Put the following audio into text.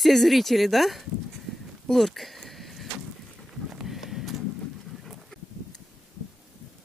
Все зрители, да? Лурк.